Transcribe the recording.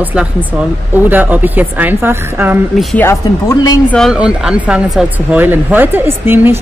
Auslachen soll oder ob ich jetzt einfach mich hier auf den Boden legen soll und anfangen soll zu heulen. Heute ist nämlich